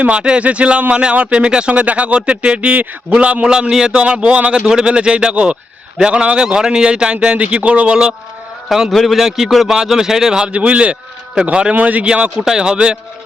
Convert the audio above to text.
মাঠে এসেছিলাম মানে আমার প্রেমিকার সঙ্গে দেখা করতে, টেডি গোলাপ মোলাপ নিয়ে, তো আমার বউ আমাকে ধরে ফেলেছে। এই দেখো, এখন আমাকে ঘরে নিয়ে যাচ্ছি টাইম টাইম দিয়ে, কী করবো বলো? এখন ধরে বলছি আমি কী করে বাঁচবো, আমি সেইটাই ভাবছি, বুঝলে তো। ঘরে মনে হচ্ছে গিয়ে আমার কুটাই হবে।